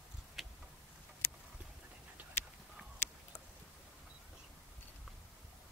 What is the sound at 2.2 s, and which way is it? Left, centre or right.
Dog, right.